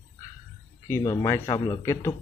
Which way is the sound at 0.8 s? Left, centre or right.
Centre.